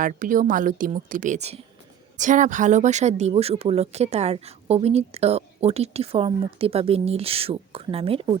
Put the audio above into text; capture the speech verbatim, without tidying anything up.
প্রিয় মালতী মুক্তি পেয়েছে। এছাড়া ভালোবাসা দিবস উপলক্ষে তার অভিনীত ওটিটি ফর্ম মুক্তি পাবে নীল সুখ নামের।